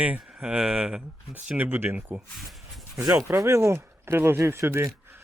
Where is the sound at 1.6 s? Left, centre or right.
Right.